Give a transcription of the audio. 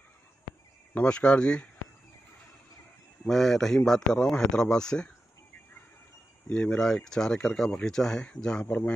नमस्कार जी, मैं रहीम बात कर रहा हूँ हैदराबाद से। ये मेरा एक 4 एकड़ का बगीचा है जहाँ पर मैं।